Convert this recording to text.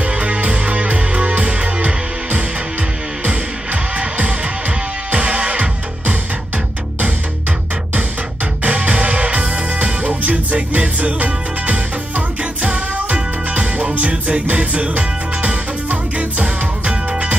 Won't you take me to a funky town? Won't you take me to a funky town?